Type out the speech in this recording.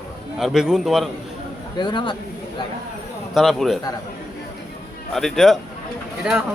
আর বেগুন তোমার? বেগুন আমার তারাপুরের। আর এটা? এটা।